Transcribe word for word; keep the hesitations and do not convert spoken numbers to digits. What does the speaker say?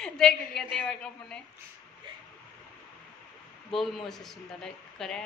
देख लिया देवा का अपने। वो भी मुझसे सुंदर करे।